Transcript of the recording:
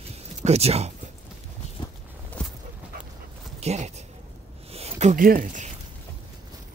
Good job. Get it. Go get it.